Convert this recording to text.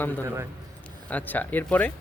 আচ্ছা, এরপরে?